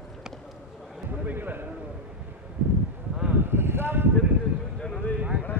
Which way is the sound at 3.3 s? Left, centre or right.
Right.